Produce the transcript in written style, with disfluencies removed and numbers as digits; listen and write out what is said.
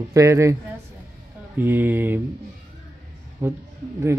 Pérez. Gracias. Y de